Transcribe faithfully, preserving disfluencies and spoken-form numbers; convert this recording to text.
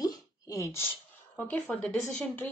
age. Okay, for the decision tree.